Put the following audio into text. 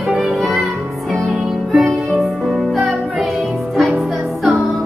The empty breeze, the breeze takes the song.